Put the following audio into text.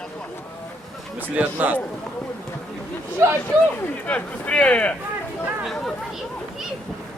В смысле от нас. Быстрее!